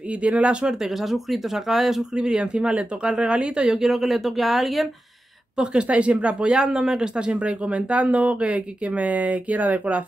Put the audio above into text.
Y tiene la suerte que se ha suscrito, se acaba de suscribir y encima le toca el regalito. Yo quiero que le toque a alguien pues que está ahí siempre apoyándome, que está siempre ahí comentando, que me quiera de corazón.